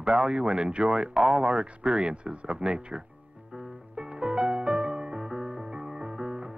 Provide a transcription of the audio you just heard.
Value and enjoy all our experiences of nature.